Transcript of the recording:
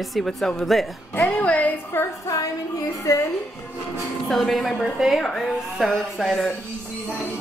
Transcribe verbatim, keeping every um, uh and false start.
See what's over there. Anyways, first time in Houston, celebrating my birthday. I am so excited.